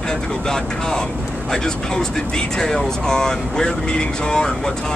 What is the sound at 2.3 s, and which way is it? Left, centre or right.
Speech, centre.